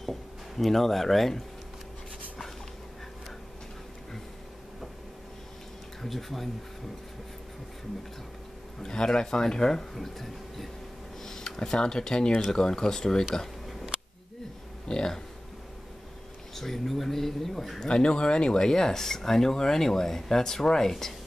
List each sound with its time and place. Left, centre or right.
0.0 s drawer open or close: centre
6.0 s speech: centre
8.8 s speech: centre
13.3 s a sound: centre
14.9 s speech: left
16.5 s speech: centre
17.8 s speech: left